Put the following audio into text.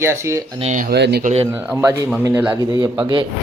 ગયા છીએ અને હવે નીકળીએ અંબાજી. મમ્મીને લાગી દઈએ પગે.